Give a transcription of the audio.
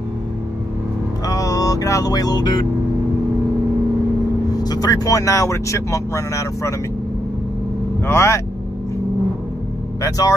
Oh, get out of the way, little dude. So 3.9 with a chipmunk running out in front of me. All right. That's